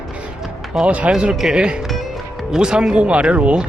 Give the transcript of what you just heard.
자연스럽게 530 아래로.